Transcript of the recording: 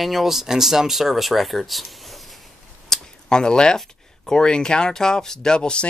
Manuals and some service records. On the left, Corian countertops, double sink.